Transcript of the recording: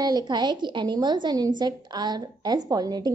लिखा है कि animals and insect are as pollinating।